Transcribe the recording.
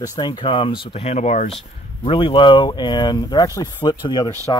This thing comes with the handlebars really low, and they're actually flipped to the other side.